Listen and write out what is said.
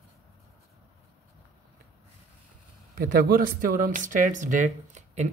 Pythagoras theorem states that in